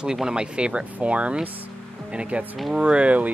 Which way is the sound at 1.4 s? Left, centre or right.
Right.